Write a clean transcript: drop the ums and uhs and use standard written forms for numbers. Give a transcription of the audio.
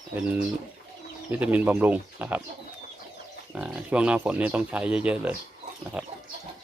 เป็น วิตามินบำรุงนะครับ ช่วงหน้าฝนนี่ต้องใช้เยอะๆเลยนะครับ